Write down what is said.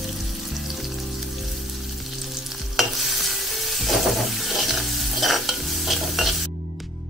(no speech)